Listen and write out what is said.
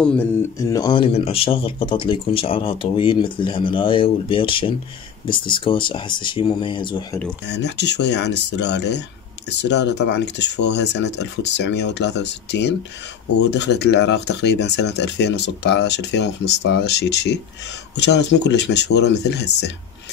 من انه اني من عشاق القطط اللي يكون شعرها طويل مثل الهيمالايا والبيرشن، بس السكوتش احسه شي مميز وحلو. نحكي شوية عن السلالة. السلالة طبعا اكتشفوها سنة 1963 ودخلت العراق تقريبا سنة 2016 2015 هيجي، وكانت مو كلش مشهورة مثل هسه.